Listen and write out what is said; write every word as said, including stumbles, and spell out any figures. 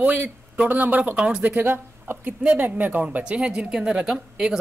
वो ये total number of accounts देखेगा। अब कितने बैंक में अकाउंट बचे हैं जिनके अंदर रकम एक।